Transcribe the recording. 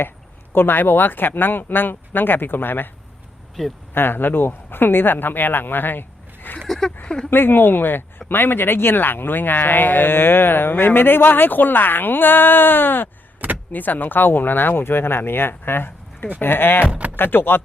กฎหมายบอกว่า cab นั่ง cab ผิดกฎหมายไหม ผิด แล้วดู นิสสันทำแอร์หลังมาให้ เลยงงเลย ไม่มันจะได้เย็นหลังด้วยไง ใช่ เออ ไม่ได้ว่าให้คนหลังเออนิสสันต้องเข้าผมแล้วนะ ผมช่วยขนาดนี้อะฮะแอร์กระจกออ